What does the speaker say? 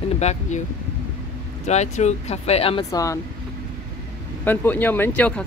In the back of you. Drive through Cafe Amazon. ប៉ុន្តែពួកខ្ញុំមិនចូលខាង។